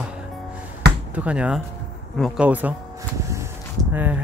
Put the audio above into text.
어떡하냐. 너무 아까워서.